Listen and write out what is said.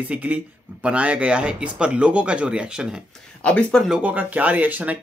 Basically बनाया गया है। इस पर लोगों का जो रिएक्शन है, अब इस पर लोगों का क्या रिएक्शन है,